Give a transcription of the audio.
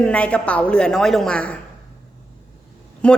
ในกระเป๋าเหลือน้อยลงมา